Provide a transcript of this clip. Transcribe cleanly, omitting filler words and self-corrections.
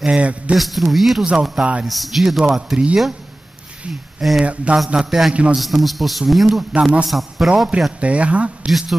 Destruir os altares de idolatria, da terra que nós estamos possuindo, da nossa própria terra,